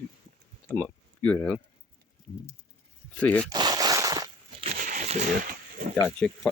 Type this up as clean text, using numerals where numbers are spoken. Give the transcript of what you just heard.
Tamam. Görelim. Sıyır. Sıyır. Bir daha çek.